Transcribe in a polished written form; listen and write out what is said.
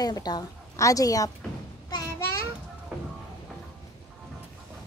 बेटा, आ जाइए आप।